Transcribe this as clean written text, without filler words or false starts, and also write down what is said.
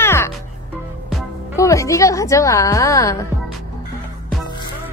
그거 왜 네가 가져가?